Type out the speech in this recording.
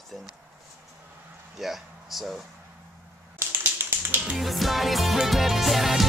And yeah, so. Be the slightest regret that I